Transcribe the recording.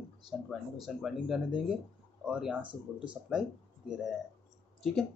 Shunt winding को shunt winding रहने देंगे और यहाँ से वोल्टेज सप्लाई दे रहे हैं, ठीक है।